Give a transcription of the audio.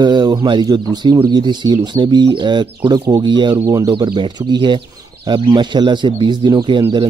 हमारी जो दूसरी मुर्गी थी सील, उसने भी कुड़क हो गई है और वो अंडों पर बैठ चुकी है। अब माशाल्लाह से 20 दिनों के अंदर।